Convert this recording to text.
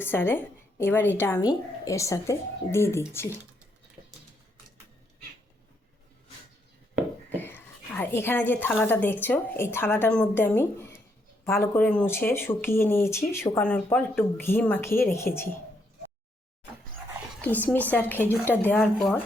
মিক্সারে। এবার এটা আমি এর সাথে দিয়ে দিচ্ছি। আর এখানে যে থালাটা দেখছো, এই থালাটার মধ্যে আমি ভালো করে মুছে শুকিয়ে নিয়েছি। শুকানোর পর একটু ঘি মাখিয়ে রেখেছি। কিশমিশ আর খেজুরটা দেওয়ার পর।